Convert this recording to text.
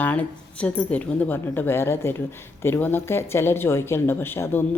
കാണിച്ചത് തരുമെന്ന് പറഞ്ഞിട്ട് വേറെ തരുമെന്നൊക്കെ ചിലർ ചോദിക്കലുണ്ട്. പക്ഷേ അതൊന്നും.